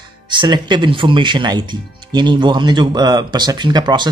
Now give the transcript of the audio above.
Selective information आई थी, यानी वो हमने जो परसेप्शन का प्रोसेस।